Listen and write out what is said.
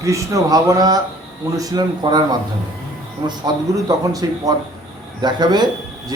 কৃষ্ণ ভাবনা অনুশীলন করার মাধ্যমে কোনো সদ্গুরু তখন সেই পথ দেখাবে যে।